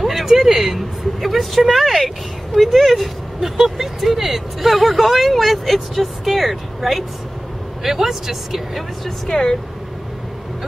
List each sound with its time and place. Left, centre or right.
0.0 s speech: centre
3.3 s speech: centre
9.3 s speech: left